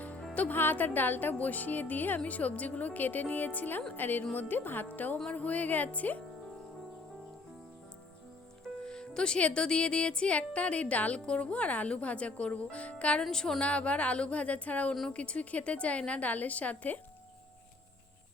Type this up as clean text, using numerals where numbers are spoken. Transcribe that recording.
তো ভাত আর ডালটা বসিয়ে দিয়ে আমি সবজিগুলো কেটে নিয়েছিলাম, আর এর মধ্যে ভাতটাও আমার হয়ে গেছে। তো সেদ্ধ দিয়ে দিয়েছি একটা, আর এই ডাল করব আর আলু ভাজা করব, কারণ সোনা আবার আলু ভাজা ছাড়া অন্য কিছুই খেতে চায় না ডালের সাথে।